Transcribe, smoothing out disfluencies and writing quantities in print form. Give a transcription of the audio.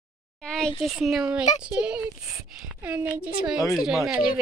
I just know my kids, and I just wanted to do another.